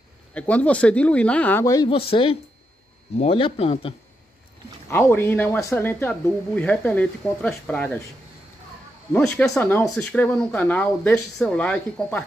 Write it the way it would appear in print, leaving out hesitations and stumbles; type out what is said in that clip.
Aí quando você diluir na água, aí você molha a planta. A urina é um excelente adubo e repelente contra as pragas. Não esqueça não, se inscreva no canal, deixe seu like e compartilhe.